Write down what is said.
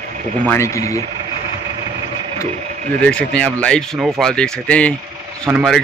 को घुमाने के लिए। तो ये देख सकते हैं आप, लाइव स्नोफॉल देख सकते हैं सोनमर्ग।